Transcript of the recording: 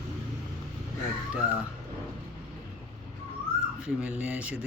একটা ফিমেল নিয়ে এসে।